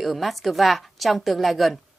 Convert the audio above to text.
Ở Moscow trong tương lai gần.